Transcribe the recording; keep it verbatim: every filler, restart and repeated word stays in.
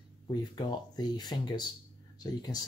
We've got the fingers, so you can see.